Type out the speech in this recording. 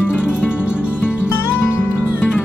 (no speech)